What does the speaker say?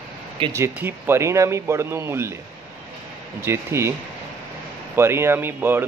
કે જેથી પરિણામી બળનું મૂલ્ય, જેથી પરિણામી બળ.